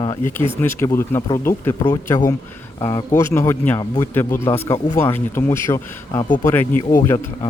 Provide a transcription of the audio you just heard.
Які знижки будуть на продукти протягом кожного дня. Будьте, будь ласка, уважні, тому що попередній огляд